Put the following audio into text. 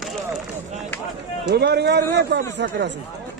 Qo'ybaring, ne ko'p sakrasin.